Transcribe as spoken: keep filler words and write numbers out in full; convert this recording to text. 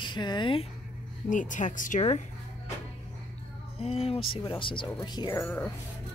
Okay, neat texture. And we'll see what else is over here.